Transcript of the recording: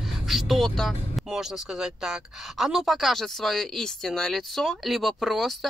Что-то, можно сказать так. Оно покажет свое истинное лицо, либо просто